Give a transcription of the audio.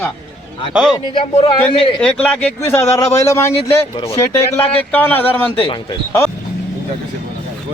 हो, त्यांनी 1,21,000ला बैल मागितले. शेट 1,51,000 म्हणते. सांगतायत. हो.